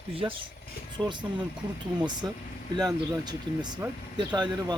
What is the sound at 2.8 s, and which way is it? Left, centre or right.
Speech, centre.